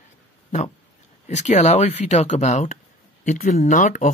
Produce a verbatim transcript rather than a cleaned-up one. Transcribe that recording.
Now इसके अलावा if we talk about, it will not.